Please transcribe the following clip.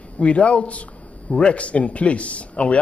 Without RECs in place, and we